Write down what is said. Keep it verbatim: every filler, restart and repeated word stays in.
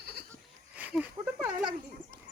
कुठं पळायला लागली?